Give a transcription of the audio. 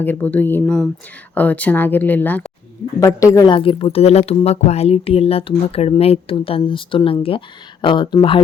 ಆಗಿರ್ಬೋದು, ಏನೂ ಚೆನ್ನಾಗಿರಲಿಲ್ಲ. ಬಟ್ಟೆಗಳಾಗಿರ್ಬೋದು, ಅದೆಲ್ಲ ತುಂಬ ಕ್ವಾಲಿಟಿ ಎಲ್ಲ ತುಂಬ ಕಡಿಮೆ ಇತ್ತು ಅಂತ ಅನ್ನಿಸ್ತು ನನಗೆ. ತುಂಬ.